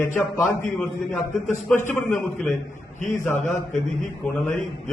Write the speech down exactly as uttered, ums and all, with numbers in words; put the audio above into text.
याच्या पान तीन वरती त्यांनी अत्यंत स्पष्टपणे नमूद केलंय, ही जागा कधीही कोणालाही.